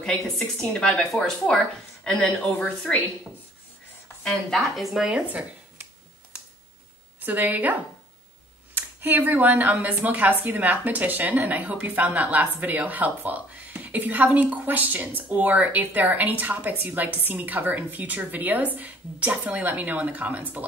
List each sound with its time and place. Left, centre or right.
0.4 s a woman's voice: centre
4.2 s speech: centre
4.9 s speech: centre
5.3 s a sound: right
7.2 s a woman's voice: right
8.7 s speech: right